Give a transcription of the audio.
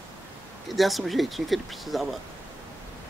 Que desse um jeitinho que ele precisava.